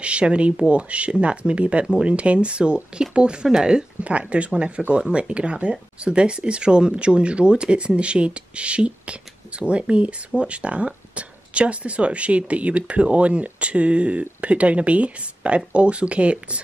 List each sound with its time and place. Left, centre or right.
0.0 s speech: right